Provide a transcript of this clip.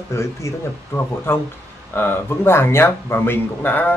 Tới thi tốt nghiệp trung học phổ thông vững vàng nhá. Và mình cũng đã.